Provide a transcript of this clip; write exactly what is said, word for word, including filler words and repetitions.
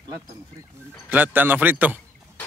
Plátano frito. Plátano frito.